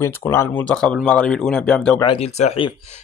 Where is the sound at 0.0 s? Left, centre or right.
Centre.